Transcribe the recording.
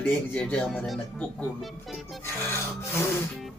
അതിന് ശേഷം അമ്മ എന്നെ പൊക്കുള്ളൂ.